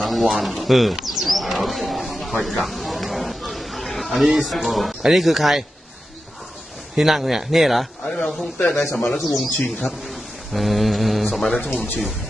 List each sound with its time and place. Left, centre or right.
0.0 s a sound: centre
5.1 s a man's voice: centre
7.0 s a man's voice: centre
8.0 s a man's voice: centre
11.5 s speech: left